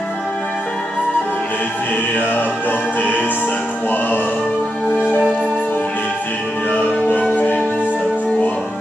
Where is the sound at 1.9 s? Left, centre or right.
Left.